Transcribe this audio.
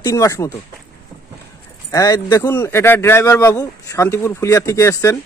3 মাস মতো। হ্যাঁ দেখুন, এটা ড্রাইভার বাবু শান্তিপুর ফুলিয়া থেকে এসছেন।